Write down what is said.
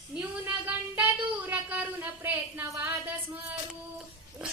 न्यूनगंड दूर करून प्रयत्नवाद स्मरू.